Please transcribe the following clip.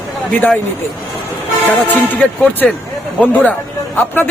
বিদায় নিতে। যারা সিন্ডিকেট করছেন বন্ধুরা, আপনাদের।